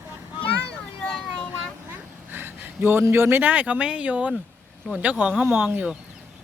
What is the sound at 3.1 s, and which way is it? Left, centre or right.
Speech, right.